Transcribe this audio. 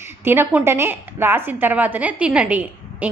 తినకుండానే రాసిన తర్వాతనే తినండి.